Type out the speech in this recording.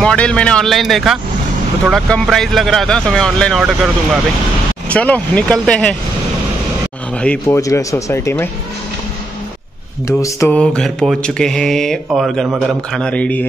Model मैंने online देखा तो थोड़ा कम प्राइस लग रहा था, तो मैं ऑनलाइन ऑर्डर कर दूंगा अभी। चलो निकलते हैं। भाई पहुंच गए सोसाइटी में। दोस्तों घर पहुंच चुके हैं और गर्मा गर्म खाना रेडी।